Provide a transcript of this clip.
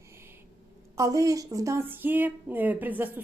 Але ж в нас є при застосуванні.